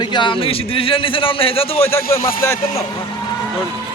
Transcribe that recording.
আপনি কি ডিসিশন নিছেন? আপনি হেজা তো বই থাকবেন, মাছ আইতেন না।